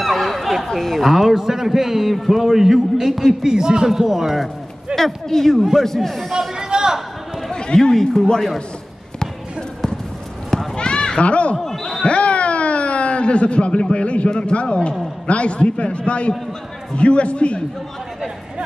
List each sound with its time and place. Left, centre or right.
0.0 s a sound: centre
0.7 s a man's voice: centre
1.0 s a man's voice: centre
4.9 s a man's voice: centre
6.5 s a sound: right
7.5 s chatter: left
7.9 s a man's voice: centre
9.2 s basketball bounce: left
10.8 s children playing: left
11.6 s speech: centre
12.1 s a man's voice: left